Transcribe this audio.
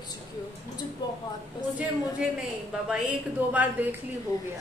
चुकी हूँ, मुझे बहुत मुझे नहीं बाबा, एक दो बार देख ली, हो गया।